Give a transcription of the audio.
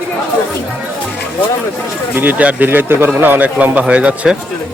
ভিডিওটি আর দীর্ঘায়িত করবো না, অনেক লম্বা হয়ে যাচ্ছে।